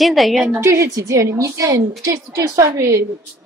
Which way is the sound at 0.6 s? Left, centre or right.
Right.